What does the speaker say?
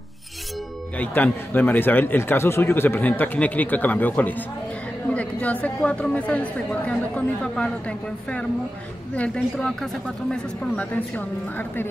Gaitán, doña María Isabel, el caso suyo que se presenta aquí en la Clínica Calambeo, ¿cuál es? Mire, que yo hace 4 meses estoy volteando con mi papá, lo tengo enfermo. Él entró acá hace 4 meses por una tensión arterial.